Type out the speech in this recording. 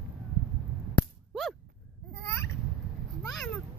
Woo!